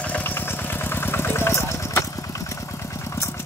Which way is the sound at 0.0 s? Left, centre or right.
Left.